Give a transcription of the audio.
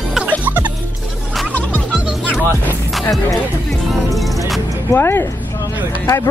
Okay. What? I